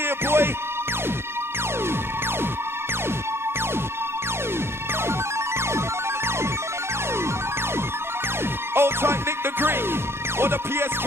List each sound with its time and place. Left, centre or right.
0.0 s music: right
8.7 s music: right